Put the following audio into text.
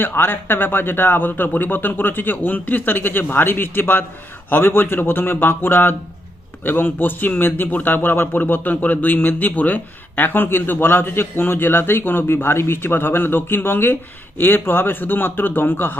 আর একটা ব্যাপার যেটা আপাতত পরিবর্তন করেছে যে 29 তারিখে যে ভারী বৃষ্টিপাত হবে বলছিল প্রথমে বাঁকুড়া এবং পশ্চিম মেদিনীপুর, তারপর আবার পরিবর্তন করে দুই মেদিনীপুরে। এখন কিন্তু বলা হচ্ছে যে কোনো জেলাতেই কোনো ভারী বৃষ্টিপাত হবে না দক্ষিণবঙ্গে। এর প্রভাবে শুধুমাত্র দমকা।